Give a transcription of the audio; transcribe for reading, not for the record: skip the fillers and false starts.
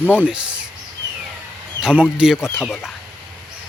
Admonish, ধমক দিয়ে কথা বলা।